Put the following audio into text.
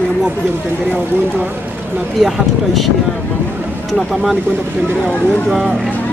Tumeamua kuja kutembelea wagonjwa na pia hatutaishia hapa. Tunatamani kwenda kutembelea wagonjwa.